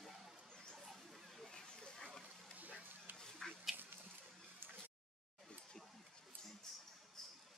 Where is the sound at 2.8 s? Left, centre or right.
Right.